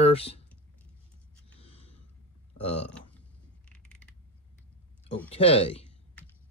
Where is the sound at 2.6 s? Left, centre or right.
Centre.